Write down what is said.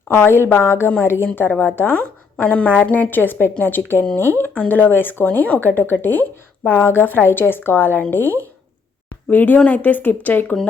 Oil బాగా మరిగిన తర్వాత మనం మ్యారినేట్ చేసి పెట్టిన చికెన్ని అందులో వేసుకొని ఒకటొకటి బాగా ఫ్రై చేసుకోవాలండి. వీడియోనైతే స్కిప్ చేయకుండా.